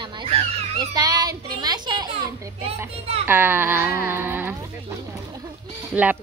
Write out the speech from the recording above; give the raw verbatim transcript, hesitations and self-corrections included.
Masha. Está entre Masha y entre Pepa. Ah, la.